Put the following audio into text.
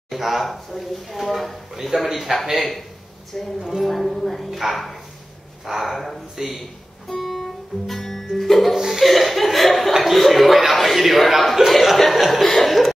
ครับ สวัสดีค่ะ วันนี้จะมาดีแท็กเพลง ช่วยเห็นท้องฟ้านั้นไหม ค่ะ 3 4เมื่อกี้ถือว่าไม่นับเมื่อกี้ถือว่าไม่นับ